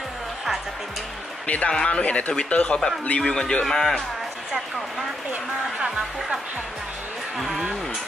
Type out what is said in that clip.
ค่ะจะเป็นรุ่นนี้ นี่ดังมากหนูเห็นในทวิตเตอร์เขาแบบรีวิวกันเยอะมาก จัดกรอบหน้าเป๊ะมากค่ะ มาคู่กับไฮไลท์ค่ะ